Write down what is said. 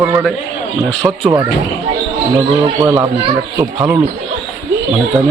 ওয়ার্ডে মানে স্বচ্ছ ওয়ার্ড, ওনার করে লাভ নেই, কারণ এত ভালো লোক, মানে তাই।